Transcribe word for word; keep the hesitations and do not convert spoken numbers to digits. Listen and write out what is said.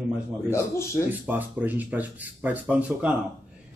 Mais uma vez Obrigado você. Espaço para a gente participar no seu canal.